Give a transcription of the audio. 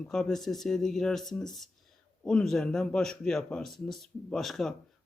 KPSS'ye de girersiniz. Onun üzerinden başvuru yaparsınız. Başka.